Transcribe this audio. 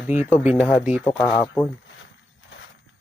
Dito, binaha dito kahapon.